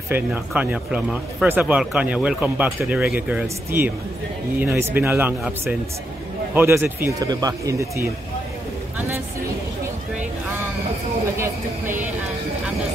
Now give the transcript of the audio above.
Defender Konya Plummer. First of all, Konya, welcome back to the Reggae Girlz team. You know, it's been a long absence. How does it feel to be back in the team? Honestly, it feels great. I get to play and I'm just